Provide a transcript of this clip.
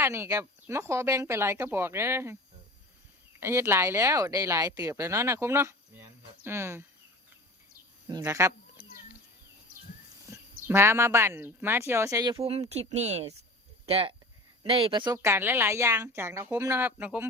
นี่ก็มาขอแบ่งไปหลายกระบอกเลย เฮ็ดหลายแล้วได้หลายเติบแล้วเนาะนะคมเนาะ แม่นครับ นี่แหละครับ มาบ้านมาเที่ยวชัยภูมิทริปนี้ ก็ได้ประสบการณ์หลายๆอย่างจากนาคมนะครับนาคม